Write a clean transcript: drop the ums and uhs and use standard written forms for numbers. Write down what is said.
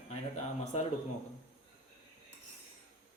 അതിനകത്ത് ആ മസാലയുടെ ഉപ്പ് നോക്കാം.